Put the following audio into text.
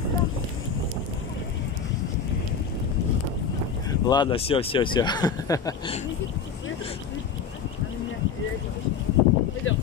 Ладно, все, все, все.